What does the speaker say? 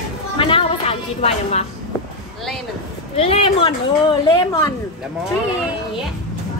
มะนาวภาษาอังกฤษว่าหยังวะ Lemon. Lemon เออ lemon Lemon. Tree.